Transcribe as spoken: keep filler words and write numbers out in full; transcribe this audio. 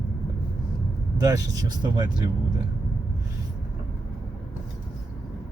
Дальше, ніж сто метрів буде.